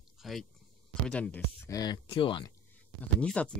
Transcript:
はい、亀チャンネルです。今日はね、なんか2冊。